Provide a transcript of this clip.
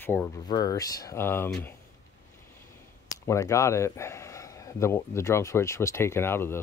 Forward reverse. When I got it, the drum switch was taken out of this.